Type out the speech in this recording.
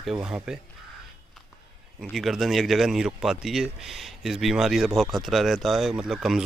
के वहाँ पे इनकी गर्दन एक जगह नहीं रुक पाती है। इस बीमारी से बहुत ख़तरा रहता है, मतलब कमज़ोर।